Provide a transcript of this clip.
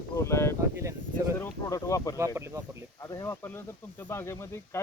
प्रोलाईफ हा, दिले ना. सगळं हे सर्व प्रोडक्ट वापरले. वापरले वापरले. आता हे वापरल्यानंतर तुमच्या बागेमध्ये काय?